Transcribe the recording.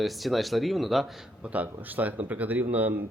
Стіна йшла рівно, да? Отак, йшла, наприклад, рівно.